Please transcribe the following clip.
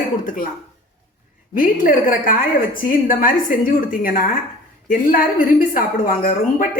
கொடுத்துக்கலாம். வீட்டில் இருக்கிற காயை வச்சு இந்த மாதிரி செஞ்சு கொடுத்தீங்கன்னா எல்லாரும் விரும்பி சாப்பிடுவாங்க. ரொம்ப.